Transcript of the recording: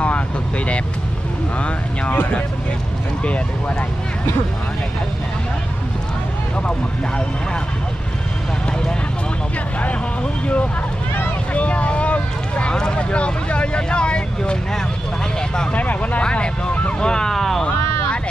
Cực kỳ đẹp. Đó, nho nè, bên kia đi qua đây. Đó, đây ít nè. Có bông mặt trời nữa nè. Chúng ta thấy đó, có bông mặt trời. Hướng dương. Đó, hướng dương. Đây là hướng dương nè, chúng ta thấy đẹp không? Quá đẹp luôn. Wow. Quá đẹp.